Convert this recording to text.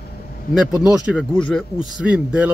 Nepodnošljive gužve u svim delovima.